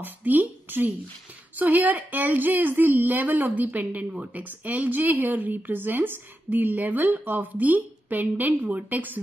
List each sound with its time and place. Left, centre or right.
0.0 s a woman's voice: right